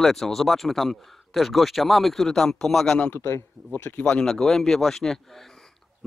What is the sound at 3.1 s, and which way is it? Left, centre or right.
Speech, left.